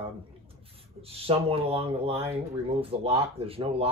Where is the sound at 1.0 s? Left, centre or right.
Right.